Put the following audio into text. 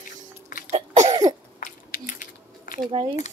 तो गाइस।